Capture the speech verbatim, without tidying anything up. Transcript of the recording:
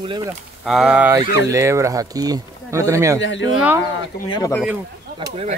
Culebra. Ay, culebras aquí. ¿No le tenés miedo? No. ¿Cómo se llama, viejo? La culebra.